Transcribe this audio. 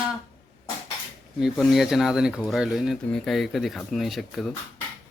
मी पण याच्या नादाने खाऊ राहिलोय, नाही तर मी काही कधी खात नाही शक्यतो.